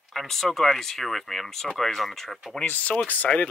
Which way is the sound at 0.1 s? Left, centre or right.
Centre.